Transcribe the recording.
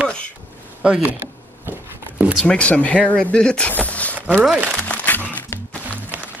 Push. Okay. Let's make some hair a bit. All right.